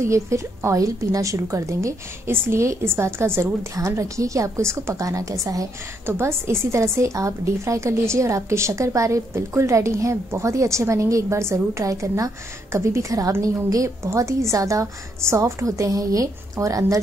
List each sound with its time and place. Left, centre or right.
0.0 s a woman's voice: right
6.0 s a woman's voice: right